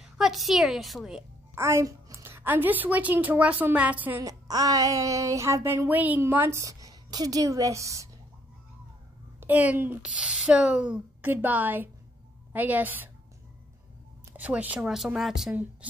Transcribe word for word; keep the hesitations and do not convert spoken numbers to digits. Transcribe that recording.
But seriously, I'm, I'm just switching to Russell Mattson. I have been waiting months to do this. And so, goodbye, I guess. Switch to Russell Mattson.